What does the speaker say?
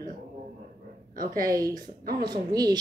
Okay, I don't know, some weird.